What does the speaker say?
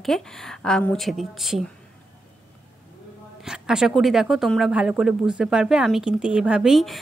মুছে দিচ্ছি। আশা করি দেখো তোমরা ভালো করে বুঝতে পারবে। আমি কিন্তু এভাবেই।